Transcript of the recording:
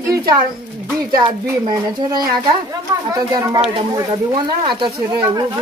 2-4 महीने छ यहाँ का। आता जरा मलटा मुलटा भी होना, आता से रे वो।